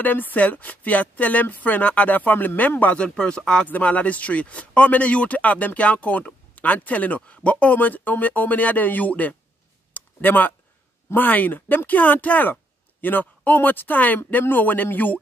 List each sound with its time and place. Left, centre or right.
0.0 s speech: left
3.0 s speech: centre
3.6 s speech: left
9.9 s a sound: left
11.1 s a man's voice: left